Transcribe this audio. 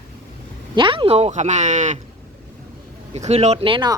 ยังโง่เข้ามา ก็คือรถแน่เนาะ